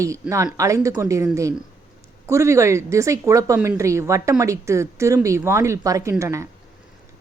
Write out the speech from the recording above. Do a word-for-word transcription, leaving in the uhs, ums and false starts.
நான் அலைந்து கொண்டிருந்தேன். குருவிகள் திசைக் குழப்பமின்றி வட்டமடித்துத் திரும்பி வானில் பறக்கின்றன.